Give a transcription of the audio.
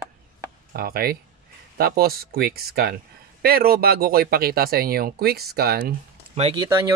Okay. Tapos quick scan. Pero bago ko ipakita sa inyo yung quick scan, makikita nyo